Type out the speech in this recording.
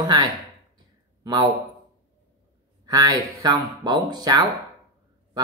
2 1 2 0 4 6.